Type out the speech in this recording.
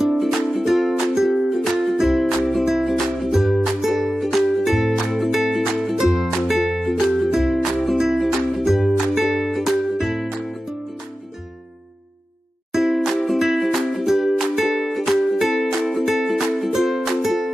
(no speech)